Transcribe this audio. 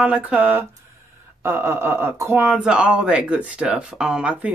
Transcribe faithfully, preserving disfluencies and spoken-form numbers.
Hanukkah, uh, uh, uh, uh, Kwanzaa, all that good stuff. Um, I think.